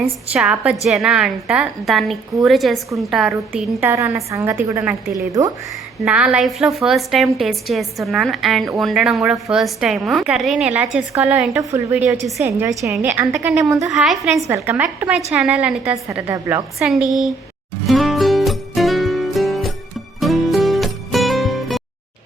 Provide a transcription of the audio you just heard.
చేప జన అంట, దాన్ని కూర చేసుకుంటారు, తింటారు అన్న సంగతి కూడా నాకు తెలియదు. నా లైఫ్లో first time taste చేస్తున్నాను అండ్ వండడం కూడా ఫస్ట్ టైం. కర్రీని ఎలా చేసుకోవాలో ఏంటో ఫుల్ వీడియో చూసి ఎంజాయ్ చేయండి. అంతకంటే ముందు hi friends, welcome back to my channel Anitha Sarada blogs అండి.